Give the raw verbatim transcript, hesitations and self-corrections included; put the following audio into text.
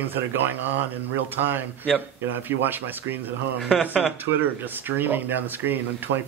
That are going on in real time. Yep. You know, if you watch my screens at home, you see Twitter just streaming down the screen and twenty.